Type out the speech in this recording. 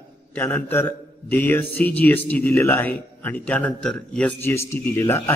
त्यानंतर देय CGST दिलेला आहे आणि त्यानंतर SGST दिलेला आहे.